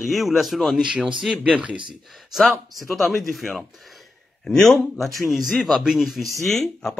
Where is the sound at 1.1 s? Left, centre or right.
Centre.